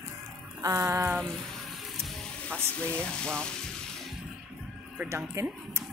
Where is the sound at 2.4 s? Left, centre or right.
Centre.